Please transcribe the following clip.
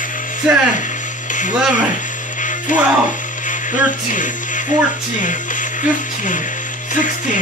10, 11, 12, 13, 14, 15, 16.